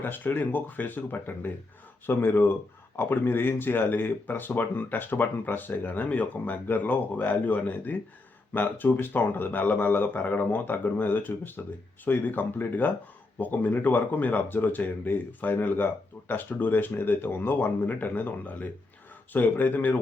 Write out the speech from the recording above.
Test lead ఇంకొక ఫేస్కి పెట్టండి. సో మీరు అప్పుడు మీరు ఏం చేయాలి, test button press చేయగానే మీ యొక్క మెగ్గర్లో ఒక వాల్యూ అనేది చూపిస్తూ ఉంటుంది. మెల్లమెల్లగా పెరగడమో తగ్గడమో ఏదో చూపిస్తుంది. సో ఇది కంప్లీట్గా 1 మినిట్ వరకు మీరు అబ్జర్వ్ చేయండి. ఫైనల్గా టెస్ట్ డ్యూరేషన్ ఏదైతే ఉందో 1 మినిట్ అనేది ఉండాలి. సో ఎప్పుడైతే మీరు